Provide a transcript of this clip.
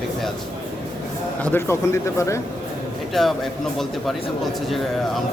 অপেক্ষায় আছি। আদেশ কখন দিতে পারে? এটা এখনো বলতে পারি না, বলছে যে আমরা।